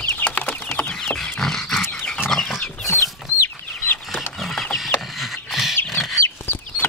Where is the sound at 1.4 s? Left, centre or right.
Centre.